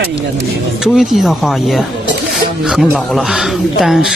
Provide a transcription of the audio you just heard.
周月地的话也很老了，但是。